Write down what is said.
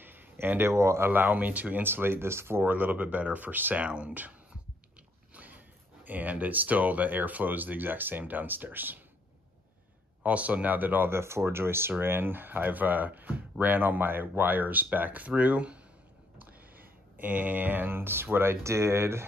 And it will allow me to insulate this floor a little bit better for sound. And it's still, the airflow is the exact same downstairs. Also, now that all the floor joists are in, I've ran all my wires back through. And what I did